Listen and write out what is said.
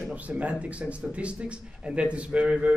Of semantics and statistics, and that is very, very